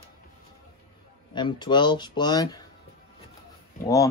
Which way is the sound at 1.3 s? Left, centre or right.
Centre.